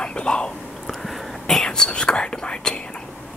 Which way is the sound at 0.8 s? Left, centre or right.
Centre.